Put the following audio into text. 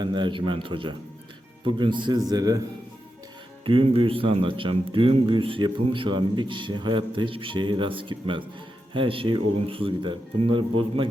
Ben Ercüment Hoca. Bugün sizlere düğün büyüsünü anlatacağım. Düğün büyüsü yapılmış olan bir kişi hayatta hiçbir şeye rast gitmez. Her şey olumsuz gider. Bunları bozmak